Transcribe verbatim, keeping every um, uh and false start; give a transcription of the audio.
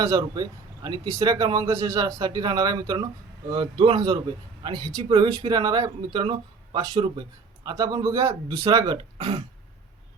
हजार रुपये आणि तिसऱ्या क्रमांकासाठी राहणार आहे मित्रांनो अ, दोन हजार रुपये आणि ह्याची प्रवेश फी राहणार आहे मित्रांनो पाचशे रुपये. आता आपण बघूया दुसरा गट.